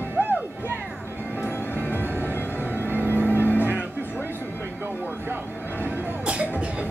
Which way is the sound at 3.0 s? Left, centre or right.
Left.